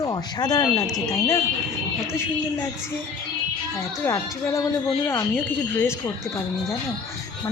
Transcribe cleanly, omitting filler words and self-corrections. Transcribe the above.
অসাধারণ লাগছে, তাই না? কত সুন্দর লাগছে। আর এত রাত্রিবেলা বলে বন্ধুরা আমিও কিছু ড্রেস করতে পারিনি জানো। মানে।